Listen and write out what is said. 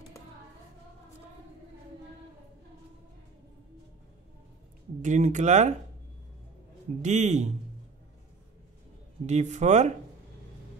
Green color D. D for.